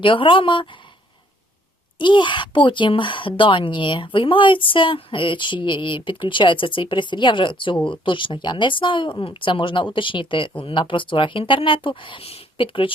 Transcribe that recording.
Кардіограма. І потім дані виймаються, чи підключається цей пристрій. Я вже цього точно не знаю, це можна уточнити на просторах інтернету.